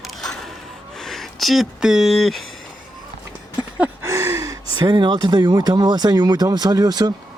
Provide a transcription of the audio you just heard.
Ciddi. Senin altında yumurta mı var? Sen yumurta mı salıyorsun?